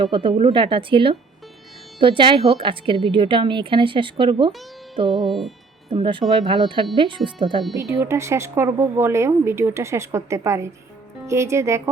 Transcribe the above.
কতগুলো ডাটা ছিল। তো যাই হোক, আজকের ভিডিওটা আমি এখানে শেষ করব। তো তোমরা সবাই ভালো থাকবে, সুস্থ থাকবে। ভিডিওটা শেষ করব বলেও ভিডিওটা শেষ করতে পারিনি। এই যে দেখো।